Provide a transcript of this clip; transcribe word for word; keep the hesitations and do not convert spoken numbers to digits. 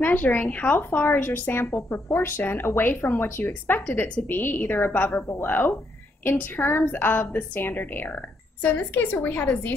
Measuring how far is your sample proportion away from what you expected it to be, either above or below, in terms of the standard error. So in this case where we had a